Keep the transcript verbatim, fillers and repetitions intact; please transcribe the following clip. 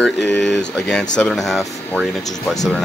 Is again seven and a half or eight inches by seven and a half.